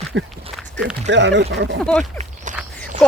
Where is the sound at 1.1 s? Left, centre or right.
Right.